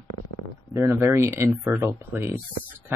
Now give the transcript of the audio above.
They're in a very infertile place.